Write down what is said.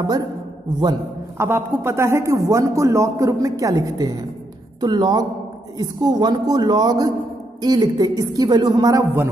1। अब आपको पता है कि 1 को लॉग के रूप में क्या लिखते हैं, तो लॉग इसको 1 को लॉग ए लिखते हैं, इसकी वैल्यू हमारा 1।